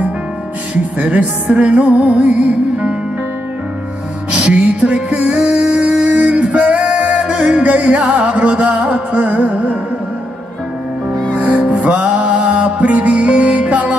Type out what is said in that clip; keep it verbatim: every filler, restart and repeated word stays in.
Și ferestre noi, și trecând pe lângă ea vreodată, va privi ca la